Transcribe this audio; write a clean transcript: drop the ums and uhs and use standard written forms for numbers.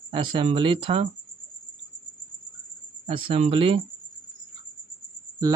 Assembly था, assembly.